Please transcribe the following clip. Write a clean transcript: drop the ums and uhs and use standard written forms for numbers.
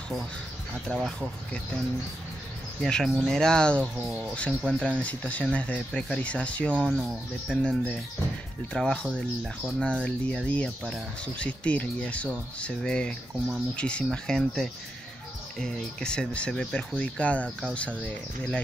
A trabajos que estén bien remunerados o se encuentran en situaciones de precarización o dependen del trabajo de la jornada del día a día para subsistir, y eso se ve como a muchísima gente que se ve perjudicada a causa de la